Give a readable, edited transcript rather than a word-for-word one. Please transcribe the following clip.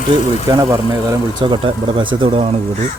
വിളിക്കാനാണ് പറഞ്ഞത്. ഏതായാലും വിളിച്ചോക്കട്ടെ. ഇവിടെ പരിസരത്ത് ഇവിടെയാണ് വീട്.